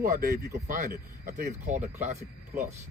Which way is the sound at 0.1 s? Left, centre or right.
Right.